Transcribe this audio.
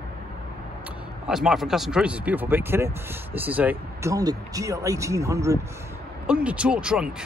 That's Mike from Custom Cruises, beautiful bit kit. This is a Honda GL1800 Undertour trunk.